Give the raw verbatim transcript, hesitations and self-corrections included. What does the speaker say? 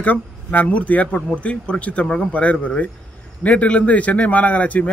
வணக்கம், நான் மூர்த்தி, ஏர்போர்ட் மூர்த்தி, புரட்சி தமிழகம் பறையர் பேரவை. நேற்றிலிருந்து சென்னை மாநகராட்சி.